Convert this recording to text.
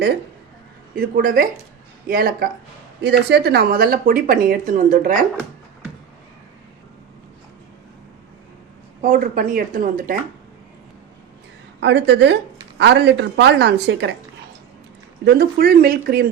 இது கூடவே ஏலக்காய். இதை சேர்த்து நான் முதல்ல பொடி பண்ணி எடுத்துன்னு வந்துடுறேன். பவுட்ரு பண்ணி எடுத்துன்னு வந்துட்டேன். அடுத்தது 1/2 லிட்டர் பால் நான் சேர்க்குறேன். இது வந்து full milk cream.